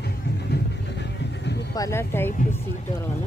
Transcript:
പല ടൈപ്പ് സീറ്റുകളാണ്.